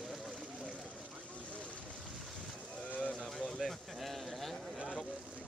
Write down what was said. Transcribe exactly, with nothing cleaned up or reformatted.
เออน้ำร้อนแรง เออ